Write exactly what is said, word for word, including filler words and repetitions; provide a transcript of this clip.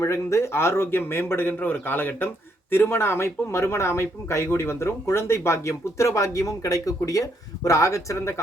இழந்து ஆரோக்கியம் மேம்படுகின்ற ஒரு காலகட்டம். திருமண அமைப்பும் மறுமண அமைப்பும் கைகூடி வந்துடும். குழந்தை பாக்கியம், புத்திர பாக்கியமும் கிடைக்கக்கூடிய ஒரு ஆகச்சிறந்த.